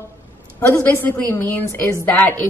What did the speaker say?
What this basically means is that if